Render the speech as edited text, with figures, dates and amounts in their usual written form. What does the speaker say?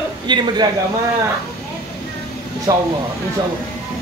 Jadi Menteri Agama. Insya Allah, insya Allah.